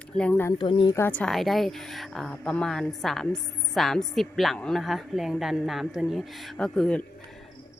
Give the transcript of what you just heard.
แรงดันตัวนี้ก็ใช้ได้ ประมาณ3 30 หลังนะคะ แรงดันน้ำตัวนี้ก็คือ